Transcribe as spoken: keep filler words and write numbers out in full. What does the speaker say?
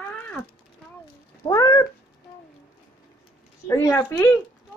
What? Are you happy?